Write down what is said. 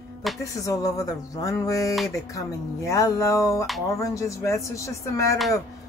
But this is all over the runway. They come in yellow, oranges, red. So it's just a matter of